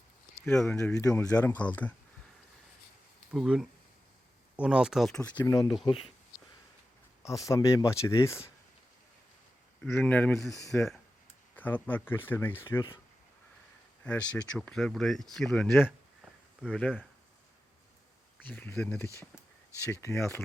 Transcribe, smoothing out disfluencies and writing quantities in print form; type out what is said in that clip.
Biraz önce videomuz yarım kaldı. Bugün 16 Ağustos 2019 Aslanbey'in bahçedeyiz. Ürünlerimizi size tanıtmak, göstermek istiyoruz. Her şey çok güzel. Burayı 2 yıl önce böyle biz düzenledik. Çiçek Dünyası.